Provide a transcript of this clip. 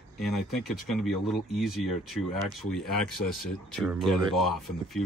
And I think it's going to be a little easier to actually access it to get it off in the future.